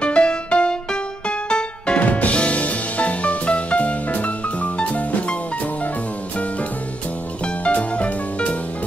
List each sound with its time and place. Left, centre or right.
0.0 s music: centre
7.4 s music: centre